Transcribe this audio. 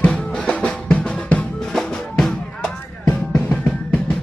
(no speech)